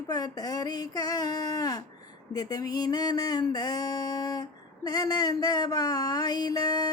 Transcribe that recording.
पत्रिका देते मी ननंद ननंद बाईला.